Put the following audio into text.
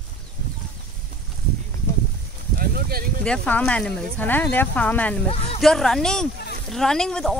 They are farm animals, है ना? They are farm animals. They are running, running with all.